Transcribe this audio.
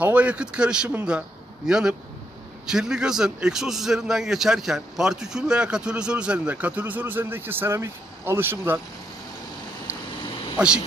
Hava yakıt karışımında yanıp kirli gazın egzoz üzerinden geçerken partikül veya katalizör üzerindeki seramik alaşımdan H2